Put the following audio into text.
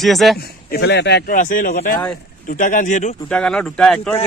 আছে। এইফালে এটা এক্টৰ আছেই, লগতে দুটা গান, যিহেতু দুটা গানৰ দুটা এক্টৰ।